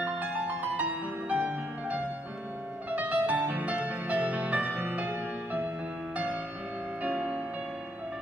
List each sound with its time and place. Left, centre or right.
0.0 s music: right
7.0 s music: right